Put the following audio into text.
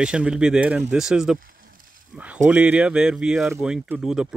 Will be there, and this is the whole area where we are going to do the